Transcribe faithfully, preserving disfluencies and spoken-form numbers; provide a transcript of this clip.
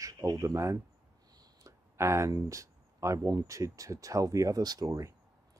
Older man, and I wanted to tell the other story.